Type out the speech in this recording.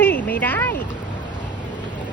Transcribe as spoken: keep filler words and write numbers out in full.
ยไม่ได้